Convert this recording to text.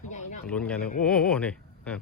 ลุ้นกันเลยโอ้โหนี่